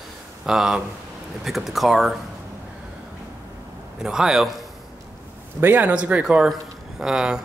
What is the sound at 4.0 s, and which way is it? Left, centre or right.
Speech, centre.